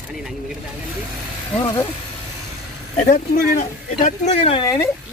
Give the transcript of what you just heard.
අනේ නංගි මේකට දාගන්න. එහෙමද? එදත් තුරගෙන නෑනේ.